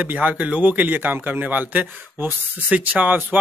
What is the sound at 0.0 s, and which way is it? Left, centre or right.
Speech, right.